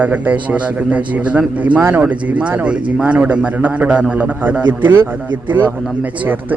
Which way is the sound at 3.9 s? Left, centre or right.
Centre.